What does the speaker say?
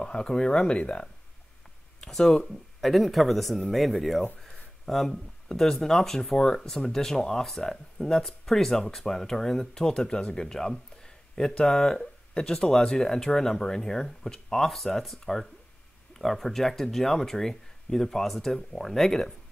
How can we remedy that? So I didn't cover this in the main video, but there's an option for some additional offset, and that's pretty self-explanatory, and the tooltip does a good job. It just allows you to enter a number in here, which offsets our projected geometry, either positive or negative.